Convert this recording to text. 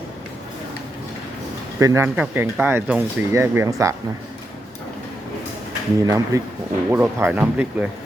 เป็นร้านข้าวแกงใต้ตรงสี่แยกเวียงสะนะ มีน้ำพริก โอ้โห เราถ่ายน้ำพริกเลย